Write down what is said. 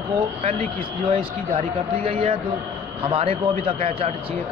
को पहली किस्त जो है इसकी जारी कर दी गई है, तो हमारे को अभी तक HRTC।